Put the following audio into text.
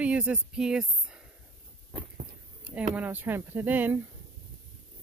Use this piece, and when I was trying to put it in,